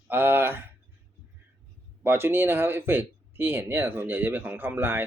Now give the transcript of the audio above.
บอร์ดชุดนี้นะครับเอฟเฟกที่เห็นเนี่ยส่วนใหญ่จะเป็นของ Tomline.